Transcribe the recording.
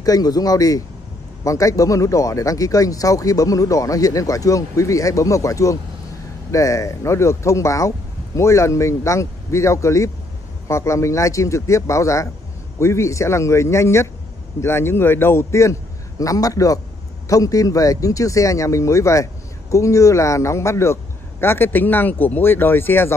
Kênh của Dũng Audi bằng cách bấm vào nút đỏ để đăng ký kênh. Sau khi bấm vào nút đỏ nó hiện lên quả chuông, quý vị hãy bấm vào quả chuông để nó được thông báo mỗi lần mình đăng video clip hoặc là mình livestream trực tiếp báo giá. Quý vị sẽ là người nhanh nhất, là những người đầu tiên nắm bắt được thông tin về những chiếc xe nhà mình mới về, cũng như là nắm bắt được các cái tính năng của mỗi đời xe.